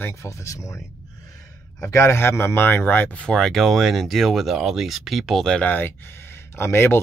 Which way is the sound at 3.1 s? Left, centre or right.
Centre.